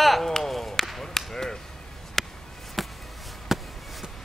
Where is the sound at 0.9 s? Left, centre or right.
Centre.